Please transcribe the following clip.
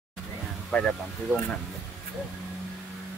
ย่างไปแล้วบัดสิลงน้ำ